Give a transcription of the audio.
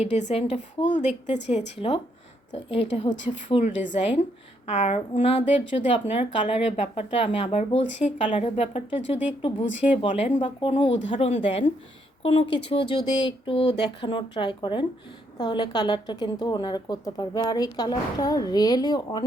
এই ডিজাইনটা ফুল দেখতে চেয়েছিল, তো এইটা হচ্ছে ফুল ডিজাইন। আর ওনাদের যদি আপনার কালারের ব্যাপারটা, আমি আবার বলছি, কালারের ব্যাপারটা যদি একটু বুঝিয়ে বলেন বা কোনো উদাহরণ দেন, কোনো কিছু যদি একটু দেখানোর ট্রাই করেন, তাহলে কালারটা কিন্তু ওনারা করতে পারবে। আর এই কালারটা রিয়েলি অনেক।